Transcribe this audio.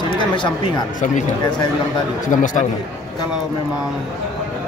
Ini kan masih sampingan. Sampingan. Kayak saya bilang tadi. 19 tahun. Jadi, kalau memang